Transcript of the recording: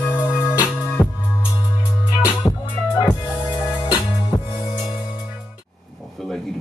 I feel like you the